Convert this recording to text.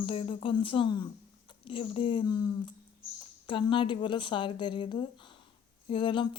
இது கொஞ்சம் எப்படி கண்ணாடி போல் சாரி தெரியுது. இதெல்லாம்.